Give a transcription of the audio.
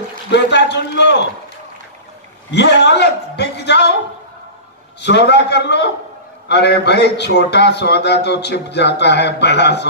बेटा चुन लो। ये हालत, बिक जाओ, सौदा कर लो। अरे भाई, छोटा सौदा तो छिप जाता है, बड़ा सौदा।